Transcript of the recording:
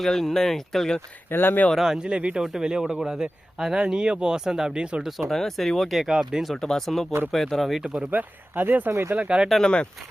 இன்னும் சிக்கல்கள் எல்லாமே வரும். அஞ்சலியை வீட்டை விட்டு வெளியே விடக்கூடாது, அதனால் நீயே போ வசந்த் அப்படின்னு சொல்லிட்டு சொல்கிறாங்க. சரி ஓகேக்கா அப்படின்னு சொல்லிட்டு வசந்தும் பொறுப்பை ஏற்றுறான், வீட்டு பொறுப்பை. அதே சமயத்தில் கரெக்டாக நம்ம